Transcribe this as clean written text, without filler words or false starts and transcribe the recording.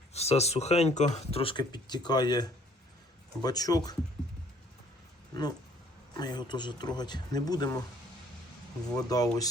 Все сухенько, трошки підтікає бачок. Ну, ми його теж трогати не будемо. Вода ось.